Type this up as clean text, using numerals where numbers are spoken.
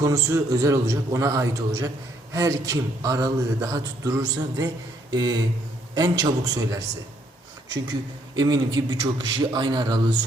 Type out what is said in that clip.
Konusu özel olacak, ona ait olacak. Her kim aralığı daha tutturursa ve en çabuk söylerse. Çünkü eminim ki birçok kişi aynı aralığı.